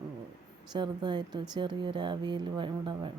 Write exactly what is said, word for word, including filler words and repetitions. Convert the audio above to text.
ചെറുതായിട്ട് ചെറിയൊരാവിയിൽ ഇവിടെ.